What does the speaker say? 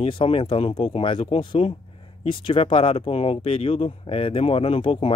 Isso aumentando um pouco mais o consumo. E se estiver parado por um longo período, demorando um pouco mais.